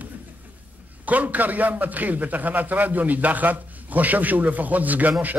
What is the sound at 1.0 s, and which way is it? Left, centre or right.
A man's voice, right.